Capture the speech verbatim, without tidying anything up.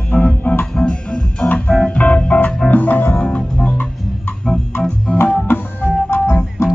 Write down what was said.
(no speech)